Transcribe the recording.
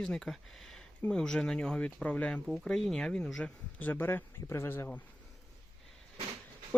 І ми вже на нього відправляємо по Україні, а він вже забере і привезе вам.